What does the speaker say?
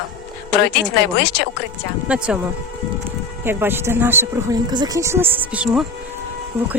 Пройдіть в найближче укриття. На цьому, як бачите, наша прогулянка закінчилася. Спішимо в укриття.